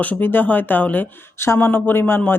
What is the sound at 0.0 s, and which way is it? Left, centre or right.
Speech, left.